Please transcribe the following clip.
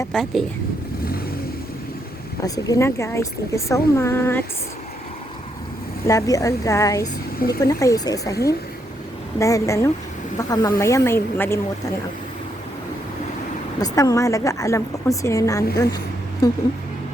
Pati. O, sige na guys. Thank you so much. Love you all guys. Hindi ko na kayo isa-isahin. Dahil ano, baka mamaya may malimutan ako. Basta ang mahalaga, alam ko kung sino nandun.